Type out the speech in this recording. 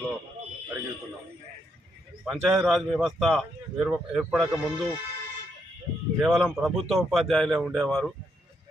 అడుగుతున్నాం. పంచాయతీరాజ్ వ్యవస్థ ఏర్పడక ముందు కేవలం ప్రభుత్వ ఉపాధ్యాయులే ఉండేవారు.